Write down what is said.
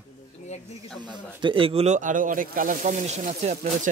তো এগুলো আরো অনেক কালার কম্বিনেশন আছে, আপনারা।